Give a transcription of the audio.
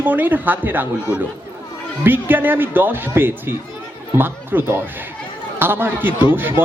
মনির হাতের আঙুলগুলো। বিজ্ঞানে আমি 10 পেয়েছি, মাত্র 10। আমার কি দোষ?